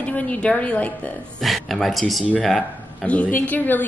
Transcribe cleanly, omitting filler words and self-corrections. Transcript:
Doing you dirty like this? And my TCU hat, I believe. You think you're really